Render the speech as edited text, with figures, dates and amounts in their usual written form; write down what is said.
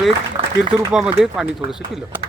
एक तीर्थरूपामध्ये पाणी थोडंसं पिलं.